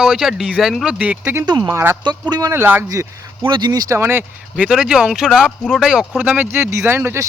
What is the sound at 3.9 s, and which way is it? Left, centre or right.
Speech, right.